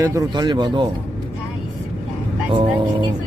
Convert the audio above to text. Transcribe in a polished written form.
되도록 달려봐도.